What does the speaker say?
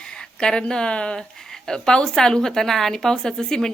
कारण पाऊस चालू होता ना आणि पावसाचं सिमेंट.